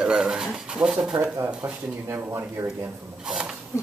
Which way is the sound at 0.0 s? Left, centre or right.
Centre.